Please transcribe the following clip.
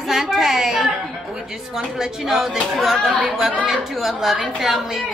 Zante, we just want to let you know that you are going to be welcomed into a loving family.